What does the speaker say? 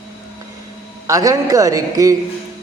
அகங்காரிக்கு.